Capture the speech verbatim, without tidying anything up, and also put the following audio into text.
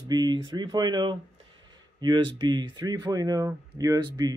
B three point oh, U S B three point oh, U S B.